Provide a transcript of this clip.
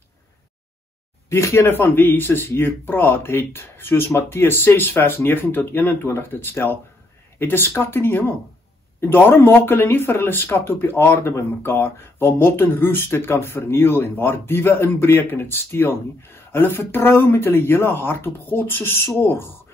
Diegene van wie Jesus hier praat, het, soos Matteus 6 vers 19 tot 21 dit stel, het 'n skat in die hemel. En daarom maak hulle nie vir hulle skat op die aarde bymekaar, waar mot en roes dit kan verniel en waar diewe inbreek en dit steel nie. Hulle vertrou met hulle hele hart op God se sorg.